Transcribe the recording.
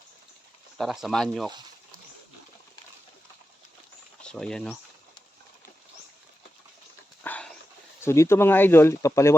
Tara, samahan nyo ako. So ayan, no. So dito mga idol, ipapaliwanag.